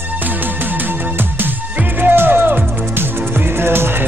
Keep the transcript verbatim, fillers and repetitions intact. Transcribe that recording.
Video! Video.